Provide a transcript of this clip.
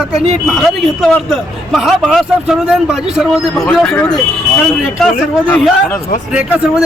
त्यांनी माघारी घेतलं वाटतं. मग हा बाळासाहेब सरवदे आणि बाजी सरवदे, बाजीराव सरवदे, कारण रेखा सरवदे.